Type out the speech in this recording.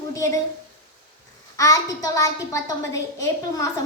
കൂട്ടിയത്. 1919 ഏപ്രിൽ മാസം.